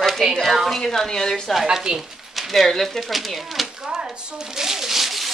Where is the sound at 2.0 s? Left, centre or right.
Centre.